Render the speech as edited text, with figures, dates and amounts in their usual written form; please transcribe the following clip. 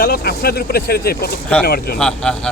আদালত আপনাদের উপরে ছেড়েছে পদক্ষেপ নেওয়ার জন্য। হ্যাঁ।